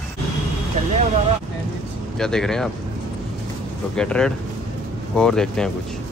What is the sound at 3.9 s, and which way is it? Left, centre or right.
Speech, centre.